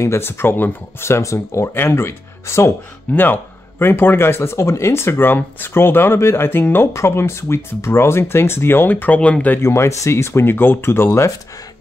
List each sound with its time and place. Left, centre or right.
0.0 s speech: left
1.7 s speech: left
3.1 s speech: left
3.8 s speech: left
6.9 s speech: left
8.9 s speech: left
9.6 s speech: left